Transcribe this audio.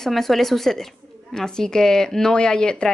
Eso me suele suceder. Así que no voy a traer.